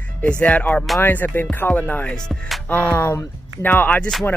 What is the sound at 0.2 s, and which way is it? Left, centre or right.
Speech, centre.